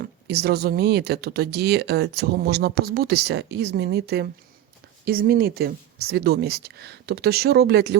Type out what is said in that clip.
І зрозумієте, то тоді цього можна позбутися і змінити свідомість. Тобто, що роблять люди?